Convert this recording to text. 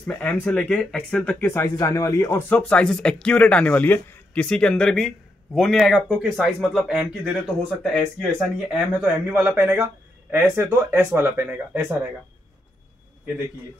इसमें एम से लेके एक्सएल तक के साइजेस आने वाली है और सब साइजेस एक्यूरेट आने वाली है। किसी के अंदर भी वो नहीं आएगा आपको कि साइज मतलब एम की दे रहे तो हो सकता है एस की, ऐसा नहीं है। एम है तो एम ही वाला पहनेगा, एस है तो एस वाला पहनेगा, ऐसा रहेगा। ये देखिए।